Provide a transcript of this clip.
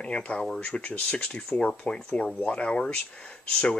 Amp hours, which is 64.4 watt hours. So